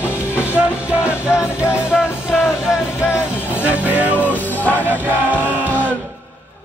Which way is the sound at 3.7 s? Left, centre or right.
Right.